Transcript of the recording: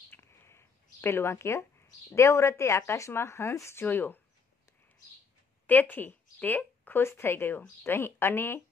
પેલું વાક્ય, દેવવ્રતે આકાશમાં હંસ જોયો તેથી તે ખુશ થઈ ગયો. તો અહીં અને.